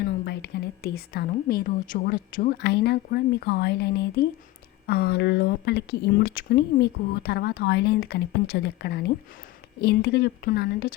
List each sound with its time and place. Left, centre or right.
0.0 s a woman's voice: left